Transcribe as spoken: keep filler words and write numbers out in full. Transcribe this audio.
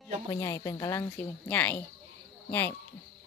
พ่อใหญ่เพิ่นกำลังสิใหญ่ ใหญ่